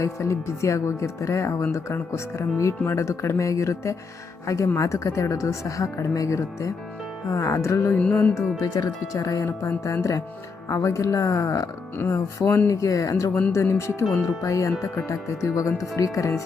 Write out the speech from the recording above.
ಲೈಫಲ್ಲಿ ಬ್ಯುಸಿಯಾಗಿ ಹೋಗಿರ್ತಾರೆ. ಆ ಒಂದು ಕಾರಣಕ್ಕೋಸ್ಕರ ಮೀಟ್ ಮಾಡೋದು ಕಡಿಮೆ ಆಗಿರುತ್ತೆ, ಹಾಗೆ ಮಾತುಕತೆ ಆಡೋದು ಸಹ ಕಡಿಮೆ ಆಗಿರುತ್ತೆ. ಅದರಲ್ಲೂ ಇನ್ನೊಂದು ಬೇಜಾರದ ವಿಚಾರ ಏನಪ್ಪ ಅಂತ ಅಂದರೆ, ಆವಾಗೆಲ್ಲ ಫೋನಿಗೆ ಅಂದರೆ ಒಂದು ನಿಮಿಷಕ್ಕೆ ₹1 ಅಂತ ಕಟ್ಟಾಗ್ತಾಯಿತ್ತು. ಇವಾಗಂತೂ ಫ್ರೀ ಕರೆನ್ಸಿ.